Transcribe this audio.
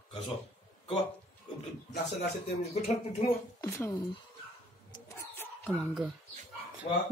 का स्व। का वा। लासा, लासा तेम, थन, थन वा। Come on, go. वा।